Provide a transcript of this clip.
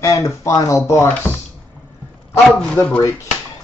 And final box of the break.